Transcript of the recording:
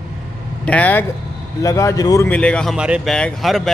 Tag लगा ज़रूर मिलेगा हमारे बैग, हर बैग।